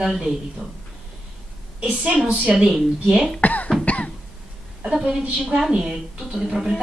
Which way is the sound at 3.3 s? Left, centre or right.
Left.